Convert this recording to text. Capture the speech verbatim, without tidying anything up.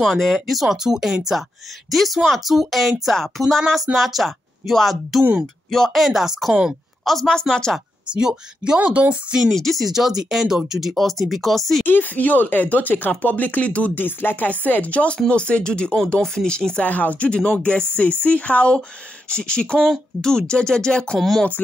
One eh, this one too enter. This one too enter. Punana snatcher, you are doomed. Your end has come. Husband snatcher, you your own don finish. This is just the end of Judy Austin, because see, if Yul Edochie can publicly do this, like I said, just know say Judy own don finish inside house. Judy no get say. See how she she can't do jejeje comot.